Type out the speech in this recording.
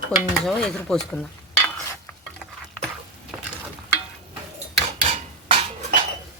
కొంచెం ఎసురు పోసుకుందాం.